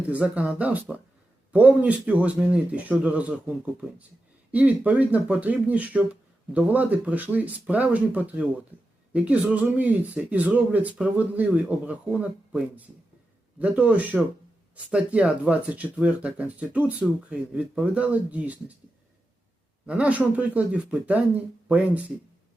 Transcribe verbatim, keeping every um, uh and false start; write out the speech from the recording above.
Законодавства, повністю його змінити щодо розрахунку пенсії. І, відповідно, потрібні, щоб до влади прийшли справжні патріоти, які зрозуміють це і зроблять справедливий обрахунок пенсії. Для того, щоб стаття двадцять четверта Конституції України відповідала дійсності. На нашому прикладі в питанні пенсій.